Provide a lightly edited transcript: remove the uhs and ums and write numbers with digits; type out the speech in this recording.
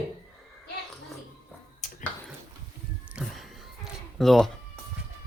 જો.